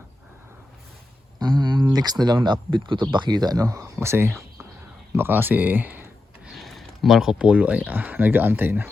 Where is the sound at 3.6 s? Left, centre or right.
Right.